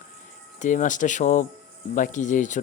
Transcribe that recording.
তো এই মাছটা সব বাকি যে ছোট।